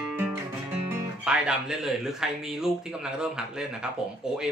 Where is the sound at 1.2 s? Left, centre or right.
Centre.